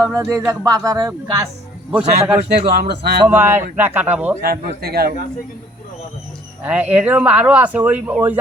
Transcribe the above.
আমরা যে বাজারে গাছ বসে থাকার বসে আমরা সময়টা কাটাবো। হ্যাঁ, এরকম আরো আছে ওই।